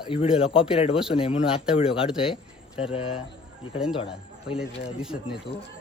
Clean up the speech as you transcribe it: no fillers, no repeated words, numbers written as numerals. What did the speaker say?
व्हिडिओला कॉपीराईट बसू नये म्हणून आत्ता व्हिडिओ काढतोय. तर इकडे ना थोडा पहिलेच दिसत नाही तू.